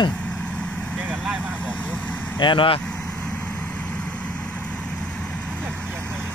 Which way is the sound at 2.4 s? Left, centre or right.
Left.